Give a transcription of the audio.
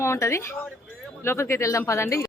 బాగుంటది. లోపలికి అయితే వెళ్దాం పదండి.